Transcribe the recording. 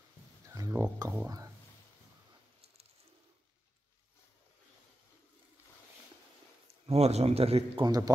Luokkahuone. Nuoriso miten rikkoo.